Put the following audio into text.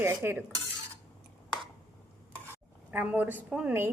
இருக்கும். நம்ம ஒரு ஸ்பூன் நெய்.